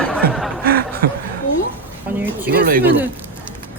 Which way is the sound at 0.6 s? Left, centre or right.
Right.